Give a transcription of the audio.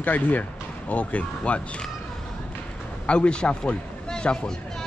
Card here. Okay, watch. I will shuffle. Shuffle.